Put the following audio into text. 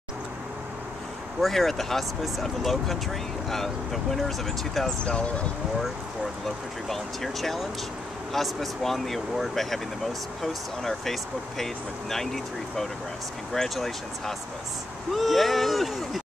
We're here at the Hospice of the Lowcountry, the winners of a $2,000 award for the Lowcountry Volunteer Challenge. Hospice won the award by having the most posts on our Facebook page with 93 photographs. Congratulations, Hospice. Woo! Yay!